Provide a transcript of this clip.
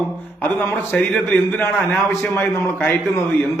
അത് നമ്മുടെ ശരീരത്തിൽ എന്തിനാണ് അനാവശ്യമായി നമ്മൾ കയറ്റുന്നത്?